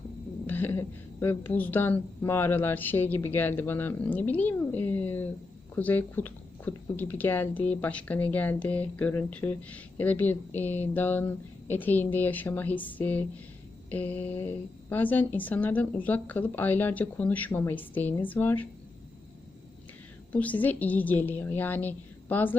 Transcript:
Böyle buzdan mağaralar şey gibi geldi bana. Ne bileyim, Kuzey Kutbu gibi geldi. Başka ne geldi? Görüntü ya da bir dağın eteğinde yaşama hissi. Bazen insanlardan uzak kalıp aylarca konuşmama isteğiniz var. Bu size iyi geliyor. Yani bazıları